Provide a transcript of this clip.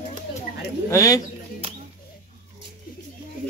Ready?